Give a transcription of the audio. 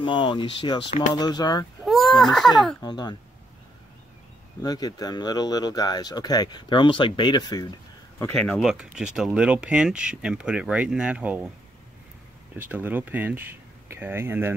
Small. You see how small those are? Whoa. Let me see. Hold on. Look at them little, little guys. Okay, they're almost like betta food. Okay, now look, just a little pinch and put it right in that hole. Just a little pinch. Okay, and then